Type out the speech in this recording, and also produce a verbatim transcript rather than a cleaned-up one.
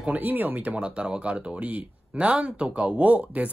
この意味を見てもらったらわかる通り、なんとかをデザ